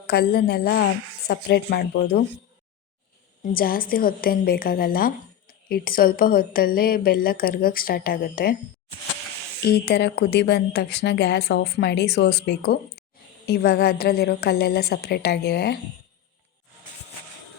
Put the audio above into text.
ಕಲ್ಲನ್ನೆಲ್ಲ separate ಮಾಡ್ಬೋದು. ಜಾಸ್ತಿ ಹೊತ್ತೇನು ಬೇಕಾಗಲ್ಲ, ಇಟ್ಟು ಸ್ವಲ್ಪ ಹೊತ್ತಲ್ಲೇ ಬೆಲ್ಲ ಕರ್ಗಕ್ಕೆ ಸ್ಟಾರ್ಟ್ ಆಗುತ್ತೆ. ಈ ಥರ ಕುದಿ ಬಂದ ತಕ್ಷಣ ಗ್ಯಾಸ್ ಆಫ್ ಮಾಡಿ ಸೋಸಬೇಕು. ಇವಾಗ ಅದರಲ್ಲಿರೋ ಕಲ್ಲೆಲ್ಲ ಸಪ್ರೇಟ್ ಆಗಿದೆ.